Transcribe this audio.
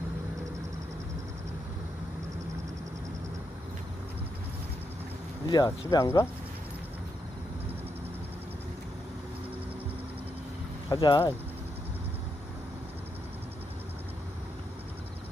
릴리야, 집에 안 가? 가자.